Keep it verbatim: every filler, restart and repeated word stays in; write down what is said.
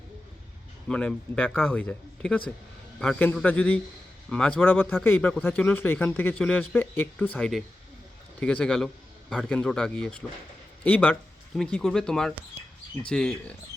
মানে ব্যাকা হয়ে যায়, ঠিক আছে? ভারকেন্দ্রটা যদি মাঝ বরাবর থাকে, এইবার কোথায় চলে আসলো? এখান থেকে চলে আসবে একটু সাইডে, ঠিক আছে? গেল, ভারকেন্দ্রটা আগিয়ে আসলো। এইবার তুমি কি করবে? তোমার যে